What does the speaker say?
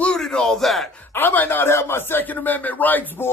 And all that. I might not have my Second Amendment rights, boy.